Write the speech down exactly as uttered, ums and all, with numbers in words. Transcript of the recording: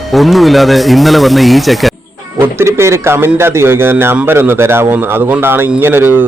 ഒന്നുമില്ലാതെ ഇന്നലെ വന്ന ഈ ചെക്കൻ. ഒത്തിരി പേര് കമന്റകത്ത് ചോദിക്കുന്നത് നമ്പർ ഒന്ന് തരാമോന്ന്. അതുകൊണ്ടാണ് ഇങ്ങനൊരു.